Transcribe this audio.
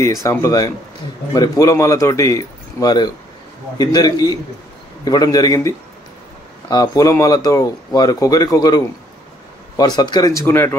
సాంప్రదాయం. మరి పూలమాలతోటి వారు ఇద్దరికి ఇవ్వడం జరిగింది. ఆ పూలమాలతో వారు ఒకరికొకరు వారు సత్కరించుకునేటువంటి.